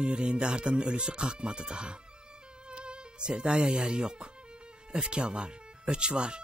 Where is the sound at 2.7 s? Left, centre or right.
Right.